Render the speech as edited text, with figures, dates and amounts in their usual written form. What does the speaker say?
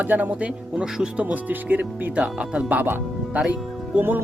জানা মতে কোনো সুস্থ মস্তিষ্কের পিতা অর্থাৎ বাবা তার এই কোমল